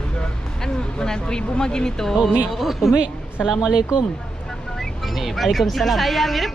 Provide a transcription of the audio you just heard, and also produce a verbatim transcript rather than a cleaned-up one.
Kan menantu ibu mah gini tuh. Oh, Umi, Umi, assalamualaikum. Ini ibu. Waalaikumsalam. Saya mirip.